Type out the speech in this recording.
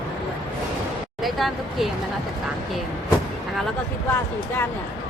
ด้วย ได้แต้มทุกเกมนะคะจาก3เกมนะคะแล้วก็คิดว่า4แต้มเนี่ย